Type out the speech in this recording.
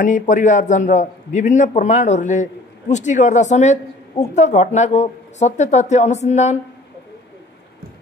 भनी परिवारजन र विभिन्न प्रमाणहरूले पुष्टि गर्दा समेत उक्त घटनाको सत्य तथ्य अनुसन्धान।